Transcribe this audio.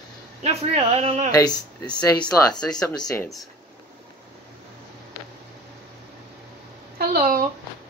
No, for real, I don't know. Hey, say Sloth, say something to Sans. Hello.